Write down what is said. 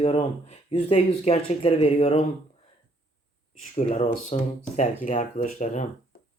%100 gerçekleri veriyorum. Şükürler olsun sevgili arkadaşlarım.